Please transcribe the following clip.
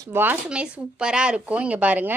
வாசமே சூப்பராக இருக்கும். இங்கே பாருங்கள்.